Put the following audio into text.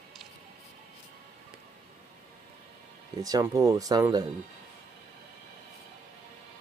铁匠铺商人。